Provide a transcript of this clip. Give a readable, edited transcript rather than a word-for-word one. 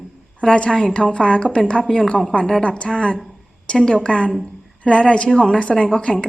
ราชาแห่งท้องฟ้าก็เป็นภาพยนตร์ของขวัญระดับชาติ เช่นเดียวกัน และรายชื่อของนักแสดงก็แข็งแก